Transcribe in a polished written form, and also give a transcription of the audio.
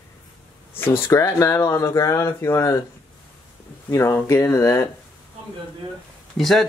Some scrap metal on the ground if you want to, you know, get into that. I'm gonna do it. You said